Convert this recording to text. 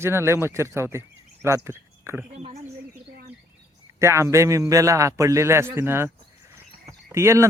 ना लय मच्छर चावते रात्री इकडं. त्या आंब्या मिंब्याला पडलेल्या असते ना, ती येईल ना.